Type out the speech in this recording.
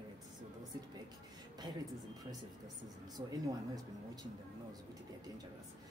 So they'll sit back. Pirates is impressive this season. So anyone who has been watching them knows ukuthi they are dangerous.